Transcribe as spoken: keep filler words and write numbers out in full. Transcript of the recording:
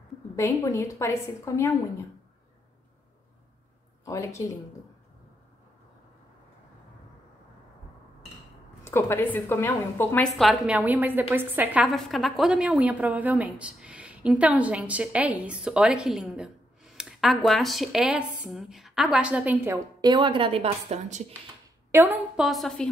Bem bonito, parecido com a minha unha. Olha que lindo. Ficou parecido com a minha unha, um pouco mais claro que a minha unha, mas depois que secar vai ficar da cor da minha unha, provavelmente. Então, gente, é isso. Olha que linda. A guache é assim. A guache da Pentel, eu agradei bastante. Eu não posso afirmar